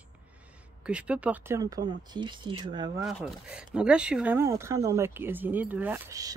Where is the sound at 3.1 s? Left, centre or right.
Centre.